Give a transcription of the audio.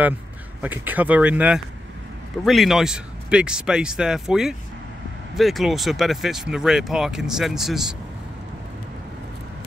Like a cover in there, but really nice big space there for you. Vehicle also benefits from the rear parking sensors.